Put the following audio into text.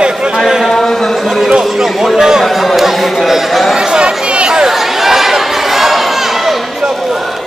한상원 선수 6번 앞으로 와주시기 바랍니다. 올리라고.